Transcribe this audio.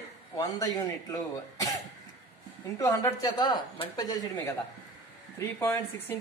100 యూనిట్లు ఇంటూ 100 చేత మల్టిప్లై చేసేయడమే కదా. 3.6.